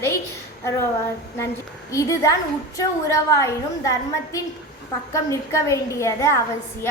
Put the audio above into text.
நன்றி. இதுதான் உற்ற உறவாயினும் தர்மத்தின் பக்கம் நிற்க வேண்டியது அவசியம்.